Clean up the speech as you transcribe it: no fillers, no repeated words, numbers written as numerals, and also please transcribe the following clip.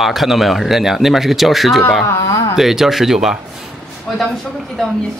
看到没有，任娘，那边是个礁石酒吧，对，礁石酒吧。 Ой, там еще какие-то он есть.